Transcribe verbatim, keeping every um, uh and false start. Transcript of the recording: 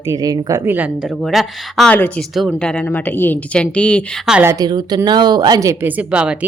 రేణుక వీళ్ళందరూ కూడా ఆలోచిస్తూ ఉంటారనమాట. ఏంటి చంటి అలా తిరుగుతున్నావు అని చెప్పేసి భవతి.